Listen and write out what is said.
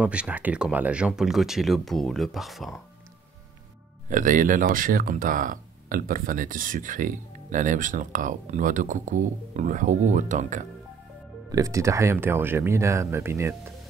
باش نحكي لكم على Jean Paul Gaultier Le Beau Le Parfum. هذا للعشاق متاع البرفانات ال sucrées، لهنا باش نلقاو noix de coco والحبوب التونكا. الافتتاحية متاعو جميلة ما بينات.